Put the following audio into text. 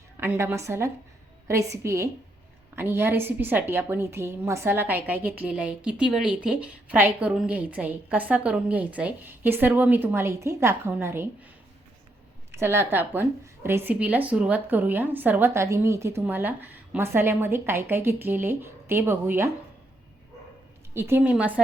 अंडा मसाला रेसिपी आहे आणि ह्या रेसिपीसाठी आपण इथे मसाला काय काय घेतलेला आहे, किती वेळ इथे फ्राय करून घ्यायचा आहे, कसा करून घ्यायचा आहे, हे सर्व मी तुम्हाला इथे दाखवणार आहे. चला आता आपण रेसिपीला सुरुवात करूया. सर्वात आधी मी इथे तुम्हाला मसाल्यामध्ये काय काय घेतलेले ते बघूया. इथे मी मसाला